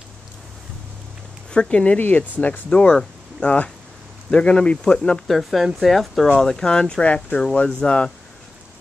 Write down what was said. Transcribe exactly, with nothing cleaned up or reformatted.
Frickin' idiots next door. Uh, they're gonna be putting up their fence after all. The contractor was, uh,